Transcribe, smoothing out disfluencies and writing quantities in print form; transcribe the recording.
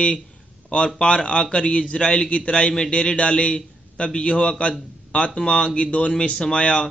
और पार आकर यिज्रेल की तराई में डेरे डाले। तब यहोवा का आत्मा गिदोन में समाया।